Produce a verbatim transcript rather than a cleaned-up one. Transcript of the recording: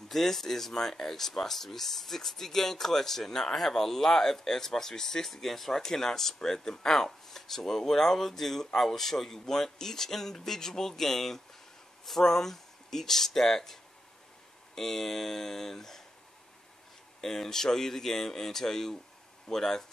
This is my Xbox three sixty game collection. Now, I have a lot of Xbox three sixty games, so I cannot spread them out. So what, what I will do, I will show you one each individual game from each stack and, and show you the game and tell you what I